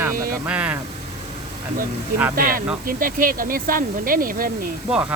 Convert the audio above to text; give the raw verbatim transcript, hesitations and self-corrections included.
ำแล้วก็มาอัน กินแต่ อาบแดดเนาะ กินแต่เค้กอเมซอนเพิ่นได้นี่เพิ่นนี่ บ่ครับ.